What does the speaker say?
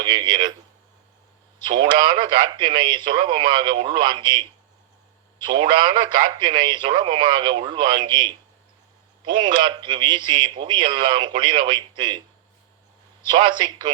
மகிழ்கிறது. சூடான காற்றினை சுலபமாக உள்வாங்கி, சூடான காற்றினை சுலபமாக உள்வாங்கி, பூங்காற்று வீசி புவியெல்லாம் குளிர வைத்து சுவாசிக்கும்.